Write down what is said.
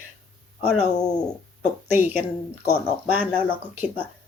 เพราะเราตบตีกันก่อนออกบ้านแล้วเราก็คิดว่า